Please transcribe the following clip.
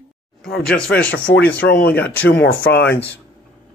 We just finished the 40th roll. We got two more finds.